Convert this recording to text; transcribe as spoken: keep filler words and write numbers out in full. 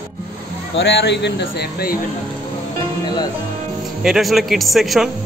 পরে আরো ইভেন্ট আছে, একটা ইভেন্ট মেলা আছে। এটা আসলে কিডস সেকশন।